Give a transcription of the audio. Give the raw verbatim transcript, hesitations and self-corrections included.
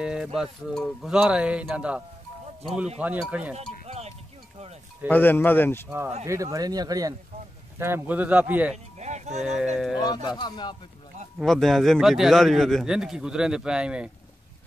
बस गुजारा है इन्हां दा, घुंघलू खानियां खड़ियां। मज़े मज़े। हां, ढिड भरेनियां खड़ियां, टाइम गुजरदा पी है ते बस वधे जिंदगी गुजारी वधे। जिंदगी गुजरेंदे पे इवें।